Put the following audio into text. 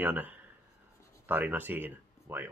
Tarina siinä, vai?